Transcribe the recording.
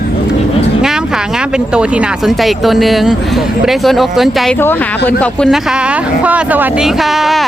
งามค่ะงามเป็นตัวที่น่าสนใจอีกตัวหนึ่งผู้ใดสนอกสนใจโทรหาเพิ่นขอบคุณนะคะ พ่อสวัสดีค่ะ